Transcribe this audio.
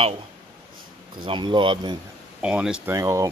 Because I'm low. I've been on this thing all